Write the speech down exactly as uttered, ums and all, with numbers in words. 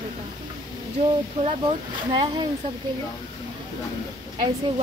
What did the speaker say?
जो थोड़ा बहुत नया है इन सब के लिए ऐसे।